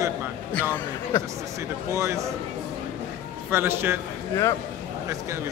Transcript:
Good, man. You know what I mean? Just to see the boys, fellowship. Yep. Let's get a